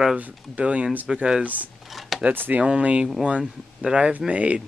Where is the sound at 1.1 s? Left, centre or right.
Centre.